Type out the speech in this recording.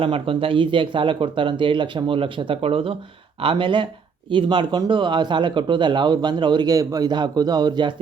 ಮಾಡ್ಕೊತ ಈಸಿಯಾಗಿ ಸಾಲ ಕೊಡ್ತಾರಂತ 2 ಲಕ್ಷ 3 ಲಕ್ಷ ತಗೊಳ್ಳೋದು, ಆಮೇಲೆ ಇದು ಮಾಡಿಕೊಂಡು ಆ ಸಾಲ ಕಟ್ಟೋದಲ್ಲ. ಅವ್ರು ಬಂದರೆ ಅವರಿಗೆ ಇದು ಹಾಕೋದು, ಅವ್ರು ಜಾಸ್ತಿ.